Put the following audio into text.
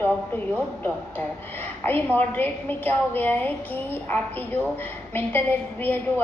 Talk to your doctor. अभी moderate में क्या हो गया है कि आपकी जो मेंटल हेल्थ भी है, जो।